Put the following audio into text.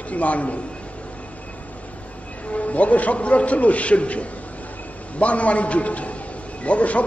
শক্তিমান বল। ভগ শব্দের অর্থ হল ঐশ্বর্য, বান মানে যুক্ত। ভগ।